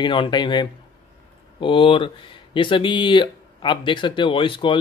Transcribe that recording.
On time है। और ये सभी आप देख सकते हो वॉइस कॉल।